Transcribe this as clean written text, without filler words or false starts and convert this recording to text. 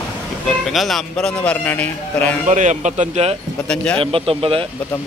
ഇപ്പൊ നിങ്ങൾ നമ്പർ ഒന്ന് പറഞ്ഞാണേ. നമ്പർ 85 85 89 89.